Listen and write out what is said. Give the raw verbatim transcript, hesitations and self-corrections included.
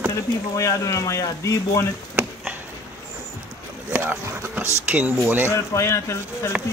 Tell the people what you are doing, man, you debone it. Yeah, a skin bone, eh? Tell, you know, tell, tell the people.